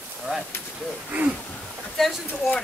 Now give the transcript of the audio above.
All right, let's do it. Attention to order.